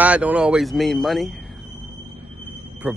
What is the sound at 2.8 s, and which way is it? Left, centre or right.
Speech, centre.